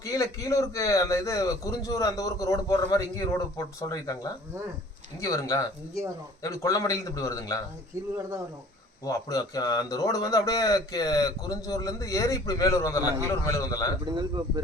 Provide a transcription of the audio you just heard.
கீழே கீழூருக்கு அந்த இது குறிஞ்சூர் அந்த ஊருக்கு ரோடு போடுற மாதிரி இங்கேயும் ரோடு போட்டு சொல்லிருக்காங்களா? இங்கே வருங்களா? இங்கே வரும். எப்படி கொல்லம்படியிலேருந்து இப்படி வருதுங்களா? கீழூர் தான் வரும். ஓ, அப்படி அந்த ரோடு வந்து அப்படியே குறிஞ்சூர்லேருந்து ஏறி இப்படி மேலூர் வந்துடலாம், கீழூர் மேலூர் வந்துடலாம். எப்படி இருந்தாலும் இப்போ.